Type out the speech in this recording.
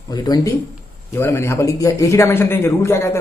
और ये 20, ये वाला मैंने यहाँ पर लिख दिया। एक ही डायमेंशन देंगे, रूल क्या कहता है?